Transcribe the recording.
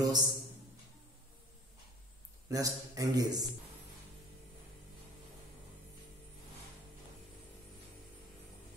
Next, engage.